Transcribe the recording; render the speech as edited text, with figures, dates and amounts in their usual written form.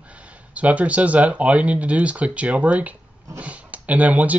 So after it says that, all you need to do is click jailbreak. And then once you